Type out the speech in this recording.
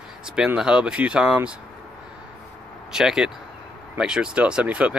Spin the hub a few times, check it, make sure it's still at 70 foot-pounds.